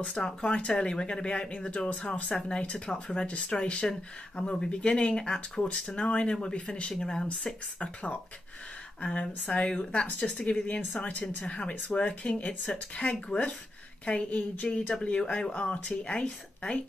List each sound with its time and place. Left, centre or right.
0.1 s speech: centre
7.8 s speech: left
14.0 s speech: left
15.1 s speech: left